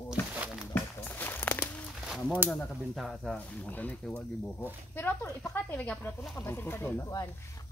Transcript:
Amo na nakabinta sa mga gani kay wa gibuho. Pero ato ipakati lagi pa nato na kabasin pa din kuan.